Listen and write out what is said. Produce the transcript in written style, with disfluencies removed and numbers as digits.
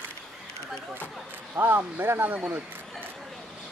हाँ, मेरा नाम है मनोज।